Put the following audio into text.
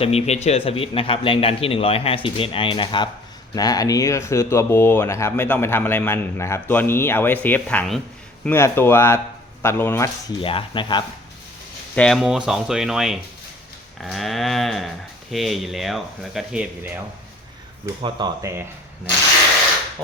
จะมี pressure switch นะครับ แรงดันที่ 150 psi นะครับนะอันนี้ก็คือตัวโบนะครับ ไม่ต้องไปทำอะไรมันนะครับ ตัวนี้เอาไว้ save ถังเมื่อตัว ตัดลมอัตโนมัติเสียนะครับ thermo 2 solenoid เท่อยู่แล้วแล้วก็เทพอยู่แล้ว ดูข้อต่อแต่นะ